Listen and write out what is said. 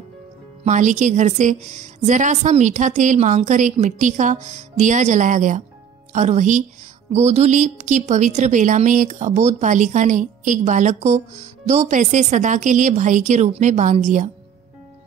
माली के घर से जरा सा मीठा तेल मांगकर एक मिट्टी का दिया जलाया गया और वही गोधूली की पवित्र बेला में एक अबोध बालिका ने एक बालक को 2 पैसे सदा के लिए भाई के रूप में बांध लिया।